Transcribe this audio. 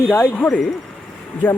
রায়ঘরে যেমন।